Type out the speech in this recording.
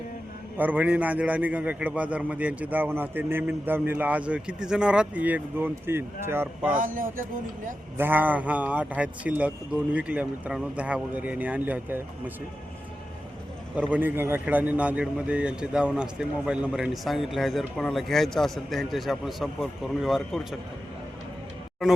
परभणी, नांदेड आणि गंगाखेड बाजारमध्ये यांची दावण असते नेहमी. दावणीला आज किती जनावर आहात? एक, दोन, तीन, चार, पाच, 10, हां, आठ आहेत शिल्लक, दोन विकल्या मित्रांनो. 10 वगैरे यांनी आणल्या होत्या म्हशी. परभणी, गंगाखेड आणि नांदेडमध्ये यांची दावण असते. मोबाईल नंबर यांनी सांगितला आहे. जर कोणाला घ्यायचा असेल तर यांच्याशी आपण संपर्क करून व्यवहार करू शकतो. मित्रांनो.